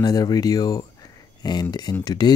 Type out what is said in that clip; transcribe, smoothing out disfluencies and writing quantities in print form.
Another video, and in today's